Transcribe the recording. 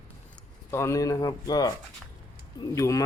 ตอนนี้นะครับก็ อยู่มา